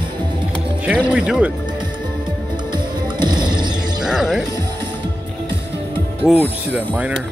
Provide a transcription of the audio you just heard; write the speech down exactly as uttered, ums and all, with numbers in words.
Can we do it? All right. Oh, did you see that minor?